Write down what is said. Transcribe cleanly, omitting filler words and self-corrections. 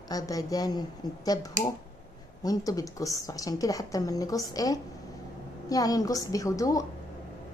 ابدا. انتبهوا وانتوا بتقصوا، عشان كده حتى لما نقص إيه يعني نقص بهدوء.